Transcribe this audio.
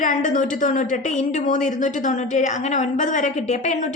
2 198, into 3 297, അങ്ങനെ 9 വരെ കിട്ടിയപ്പോൾ 800.